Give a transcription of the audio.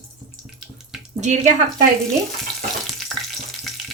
ಜೀರಿಗೆ ಹಾಕ್ತಾ ಇದ್ದೀನಿ.